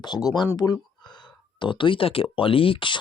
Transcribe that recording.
ভগবান বলব ততই তাকে অলীক।